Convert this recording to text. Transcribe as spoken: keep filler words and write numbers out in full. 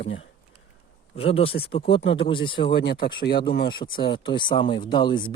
Вже досить спекотно, друзі, сьогодні, так що я думаю, що це той самий вдалий збір.